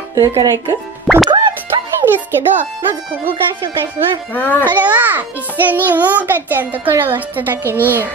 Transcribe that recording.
上からいく？ここは汚いんですけど、まずここから紹介します。これは一緒にももかちゃんとコラボした時に。